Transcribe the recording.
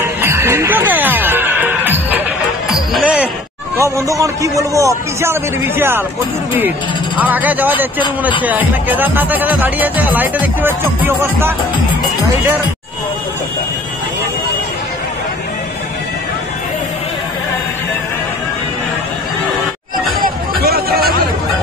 তো বন্ধুগণ কি বলবো, বিশাল ভিড়, বিশাল প্রচুর ভিড়, আর আগে যাওয়া যাচ্ছে না মনে হচ্ছে। এখানে কেদারনাথের কাছে দাঁড়িয়ে আছে, লাইটে দেখতে পাচ্ছ কি অবস্থা লাইটের।